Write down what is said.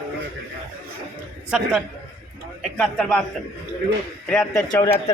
70, 71, 72, 73, 74.